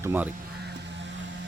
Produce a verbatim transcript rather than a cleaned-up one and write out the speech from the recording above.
മാറി.